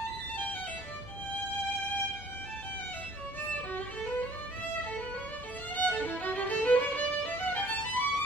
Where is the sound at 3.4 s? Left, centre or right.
Left.